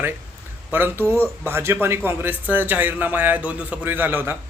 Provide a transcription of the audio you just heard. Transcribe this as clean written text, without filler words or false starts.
आहे. परंतु भाजप आणि काँग्रेसचा जाहीरनामा ह्या 2 दिवसापूर्वी झाला होता.